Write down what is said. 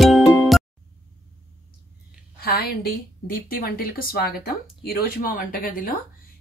Hi అండి, దీప్తి వంటలకు స్వాగతం. ఈరోజు మా వంటగదిలో